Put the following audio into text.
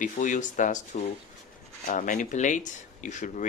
Before you start to manipulate, you should